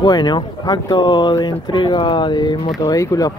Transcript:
Bueno, acto de entrega de motovehículos.